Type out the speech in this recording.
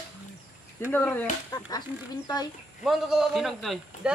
Tinda ka rin. Taas mo si Bintoy. Mando to. Tinog toy.